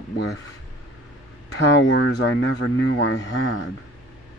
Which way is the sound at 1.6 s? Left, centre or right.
Left.